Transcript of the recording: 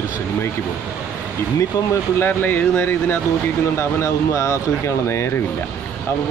സിനിമയ്ക്ക് പോകും. ഇന്നിപ്പം പിള്ളേരെല്ലാം ഏത് നേരം ഇതിനകത്ത് നോക്കിയിരിക്കുന്നുണ്ട്, അവനതൊന്നും ആസ്വദിക്കാനുള്ള നേരമില്ല. അപ്പം.